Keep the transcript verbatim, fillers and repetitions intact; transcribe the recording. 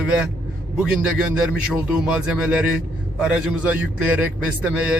Ve bugün de göndermiş olduğu malzemeleri aracımıza yükleyerek beslemeye.